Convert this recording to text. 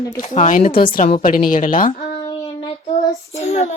ఆయనతో శ్రమపడిన ఎడల. ఆయనతో శ్రమ.